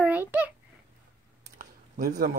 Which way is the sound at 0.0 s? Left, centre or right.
Centre.